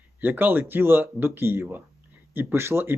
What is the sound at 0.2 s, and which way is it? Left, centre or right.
Speech, right.